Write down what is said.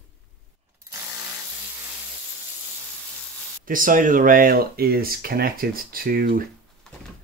This side of the rail is connected to